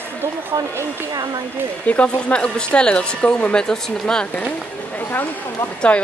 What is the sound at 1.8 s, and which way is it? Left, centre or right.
Speech, left.